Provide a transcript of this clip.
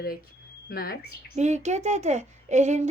Mert. Bilge dede, elimde.